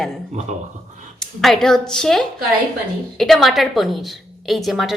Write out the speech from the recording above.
আর এটা হচ্ছে কড়াই পনির। এটা মাটার পনির, এই যে মাটার।